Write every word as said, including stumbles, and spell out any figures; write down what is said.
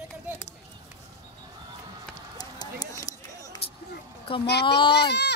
Come on.